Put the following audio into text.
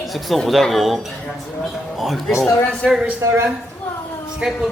숙소 보자고. 아, 바로. Restaurant, sir, restaurant. Sky.